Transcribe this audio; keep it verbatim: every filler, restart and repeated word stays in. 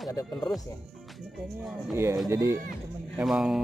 Nggak ada penerusnya. Iya, jadi emang.